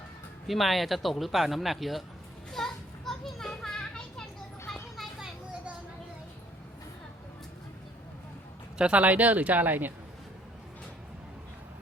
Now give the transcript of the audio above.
พี่ไม้อาจจะตกหรือเปล่าน้ำหนักเยอะ ก็พี่ไม้พาให้แคมเดินลงไปพี่ไม้ปล่อยมือเดินมาเลย จะสไลเดอร์หรือจะอะไรเนี่ย